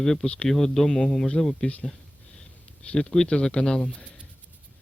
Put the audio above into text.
Випуск його до мого, можливо, після. Слідкуйте за каналом.